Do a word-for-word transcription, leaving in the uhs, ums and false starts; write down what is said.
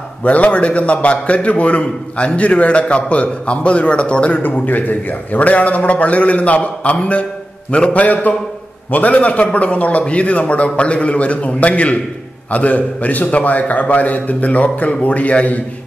വെള്ളമെടുക്കുന്ന bucket പോലും അഞ്ച് രൂപയുടെ കപ്പ് അമ്പത് രൂപയുടെ തൊടലിട്ട് പൂട്ടി വെച്ചേക്കുക. എവിടെയാണ് നമ്മുടെ പള്ളികളിൽ നിന്ന് അമ്ന്, നിർഭയത്വം? മുതൽ നഷ്ടപ്പെടുമെന്നുള്ള ഭീതി നമ്മുടെ പള്ളികളിൽ വരുന്നുണ്ടെങ്കിൽ അത് പരിശുദ്ധമായ കഅബാലയത്തിന്റെ ലോക്കൽ ബോഡിയായി.